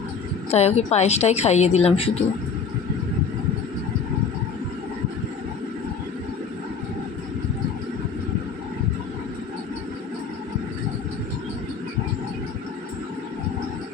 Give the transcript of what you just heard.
তাই ওকে পায়েসটাই খাইয়ে দিলাম শুধু।